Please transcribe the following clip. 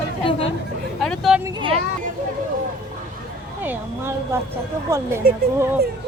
আরে তোর নাকি? এই আমার বাচ্চাকে বললে না গো।